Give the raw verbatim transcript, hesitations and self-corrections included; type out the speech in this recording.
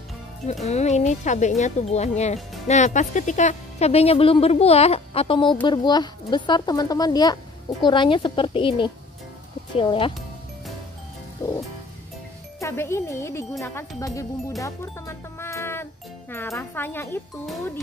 Mm-mm, ini cabenya tuh buahnya. Nah, pas ketika cabenya belum berbuah atau mau berbuah besar teman-teman, dia ukurannya seperti ini, kecil ya. Tuh. Cabai ini digunakan sebagai bumbu dapur teman-teman. Nah, rasanya itu